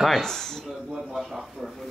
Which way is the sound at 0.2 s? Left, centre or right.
Centre.